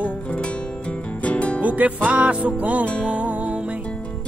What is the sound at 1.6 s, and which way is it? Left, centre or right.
Music, right.